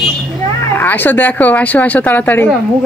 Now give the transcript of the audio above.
আসো দেখো, আসো আসো তাড়াতাড়ি।